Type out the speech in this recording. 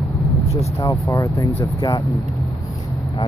Just how far things have gotten.